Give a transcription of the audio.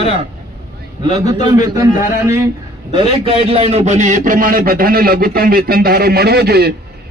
લઘુત્તમ વેતન ધારાની દરેક ગાઈડલાઈનો બની એ પ્રમાણે બધાને લઘુત્તમ વેતન ધારો મળવો જોઈએ.